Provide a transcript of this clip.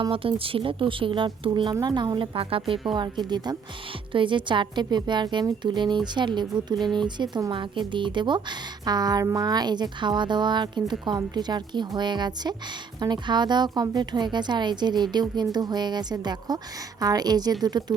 মতন ছিল, তো সেগুলো আর তুললাম না, না হলে পাকা পেঁপেও আর কি দিতাম। তো এই যে 4টে পেঁপে আর কি আমি তুলে নিয়েছি আর লেবু তুলে নিয়েছি, তো মাকে দিয়ে দেবো। আর মা এই যে খাওয়া দাওয়া কিন্তু কমপ্লিট আর কি হয়ে গেছে, মানে খাওয়া দাওয়া কমপ্লিট হয়ে গেছে। আর এই যে রেডিও কিন্তু হয়ে গেছে দেখো। আর এই যে দুটো।